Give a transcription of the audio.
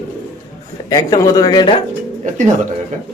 একদম কত কাকা এটা? 3000 টাকা।